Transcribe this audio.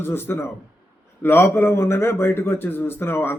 చూస్తున్నావు, లోపల ఉన్నవే బయటకు వచ్చి చూస్తున్నావు.